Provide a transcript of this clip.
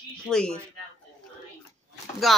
Please. God.